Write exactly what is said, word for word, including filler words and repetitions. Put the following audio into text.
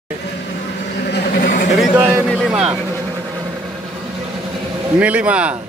হৃদয়ে Nilima, Nilima.